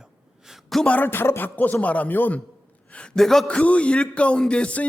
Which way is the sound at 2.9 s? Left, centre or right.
Centre.